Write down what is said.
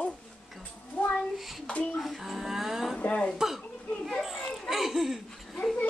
Go. One baby. Boo.